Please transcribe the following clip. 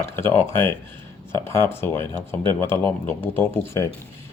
เขาจะออกให้ สภาพสวยนะครับ สมเด็จวัดตะล่อมหลวงปู่โต๊ะปลุกเสก